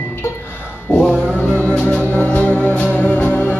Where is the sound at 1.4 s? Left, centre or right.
Left.